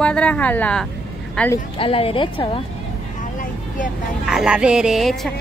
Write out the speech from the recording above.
Cuadras a la derecha, ¿va? A la izquierda. A la derecha.